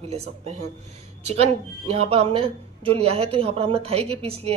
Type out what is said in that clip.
भी ले सकते हैं। चिकन यहाँ पर हमने जो लिया है तो यहाँ पर हमने थाई के पीस लिए।